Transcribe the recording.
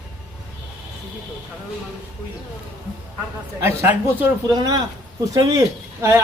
ঠিকই তো, সাধারণ মানুষ কই কার কাছে? আর 60 বছর পুরানা পোস্ট অফিস।